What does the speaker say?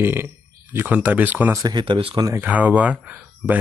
যিখন তাবিজখন আছে, সেই তাবিজখন 11 বাৰ বা।